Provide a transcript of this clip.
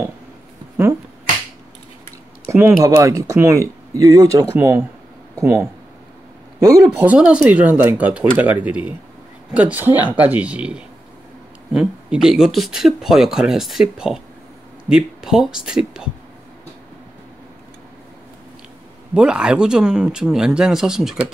응? 구멍 봐봐. 이게 구멍이 여기 있잖아. 구멍. 구멍. 여기를 벗어나서 일을 한다니까, 돌대가리들이. 그러니까 선이 안 까지지. 응? 이것도 stripper 역할을 해. Stripper. Nipper, stripper. 뭘 알고 좀 연장을 썼으면 좋겠다.